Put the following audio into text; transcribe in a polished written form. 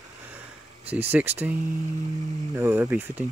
See, 16, oh, that'd be 15.